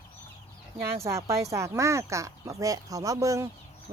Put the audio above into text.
ย่างสากไปสากมากะมาแวะเขามาเบิง